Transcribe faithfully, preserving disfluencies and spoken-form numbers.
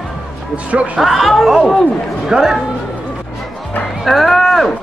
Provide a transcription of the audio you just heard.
Instructions. Oh! You got it? Oh!